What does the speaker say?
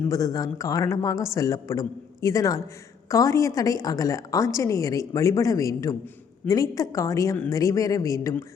என்பதுதான் காரணமாக சொல்லப்படும். இதனால் காரிய தடை அகல ஆஞ்சநேயரை வழிபட வேண்டும். நினைத்த காரியம் நிறைவேற வேண்டும்.